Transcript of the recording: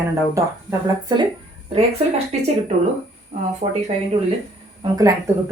ഉണ്ടാവും കേട്ടോ. XXL, 3XL കഷ്ടിച്ചേ കിട്ടുള്ളൂ. 45-ന്റെ ഉള്ളിൽ നമുക്ക് ലെങ്ത് കിട്ടും.